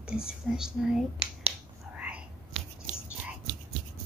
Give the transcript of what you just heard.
This flashlight. Alright, let me just check.